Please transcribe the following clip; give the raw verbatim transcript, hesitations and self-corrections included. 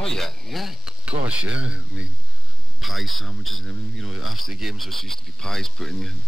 Oh yeah, yeah, gosh, yeah. I mean, pie sandwiches and everything. You know, after the games there used to be pies put in your